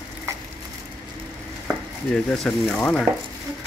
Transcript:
Về cho sình nhỏ nè.